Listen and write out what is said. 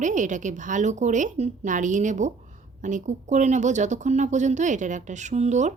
এটাকে ভালো করে নাড়িয়ে নেব, মানে কুক করে নেব যতক্ষণ না পর্যন্ত এটার একটা সুন্দর।